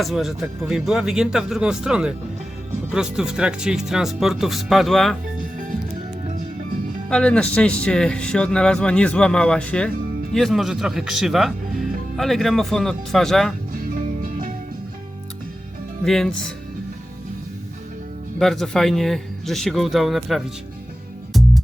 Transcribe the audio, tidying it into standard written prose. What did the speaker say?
Że tak powiem, była wygięta w drugą stronę. Po prostu w trakcie ich transportów spadła, ale na szczęście się odnalazła, nie złamała się. Jest może trochę krzywa, ale gramofon odtwarza, więc bardzo fajnie, że się go udało naprawić.